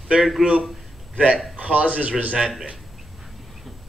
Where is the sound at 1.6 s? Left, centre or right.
Right.